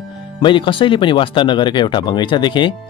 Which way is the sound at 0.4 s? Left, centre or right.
Centre.